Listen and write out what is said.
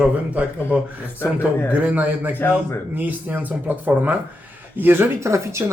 Tak, no bo są to Niestety nie. gry na jednak Chciałbym. nieistniejącą platformę. Jeżeli traficie na